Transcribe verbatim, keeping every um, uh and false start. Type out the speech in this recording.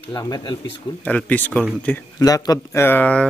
Langmet L P School. L P School di. Dak.